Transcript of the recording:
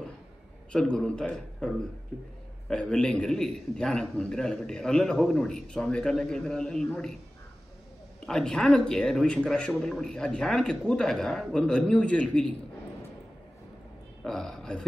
ಸದ್ಗುರು ಅಂತ ಅವರು ವೆಲ್ಲೆಂಗಿರಲ್ಲಿ ಧ್ಯಾನ ಮಂದಿರ ಎಲ್ಲ ಕಟ್ಟಿದ್ದಾರೆ. ಅಲ್ಲೆಲ್ಲ ಹೋಗಿ ನೋಡಿ, ಸ್ವಾಮಿ ವಿವೇಕಾನಂದ ಕೇಂದ್ರ ಅಲ್ಲೆಲ್ಲ ನೋಡಿ. ಆ ಧ್ಯಾನಕ್ಕೆ ರವಿಶಂಕರ ಆಶ್ರಮದಲ್ಲಿ ನೋಡಿ, ಆ ಧ್ಯಾನಕ್ಕೆ ಕೂತಾಗ ಒಂದು ಅನ್ಯೂಜುವಲ್ ಫೀಲಿಂಗ್. ಆ.